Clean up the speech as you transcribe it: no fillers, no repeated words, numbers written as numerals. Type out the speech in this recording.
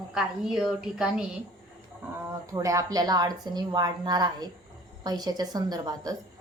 काही ठिकाणी थोड्या आपल्याला अडचणी वाढणार आहेत पैशाच्या संदर्भातच.